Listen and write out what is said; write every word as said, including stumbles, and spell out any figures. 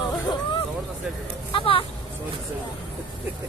Apa?